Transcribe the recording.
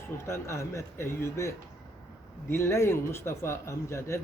Sultan Ahmet Eyyubi. Dinleyin Mustafa amca dede.